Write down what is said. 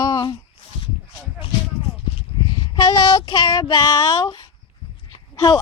Hello, Carabao. How